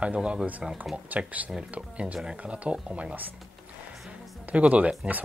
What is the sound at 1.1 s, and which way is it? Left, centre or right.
Speech, right.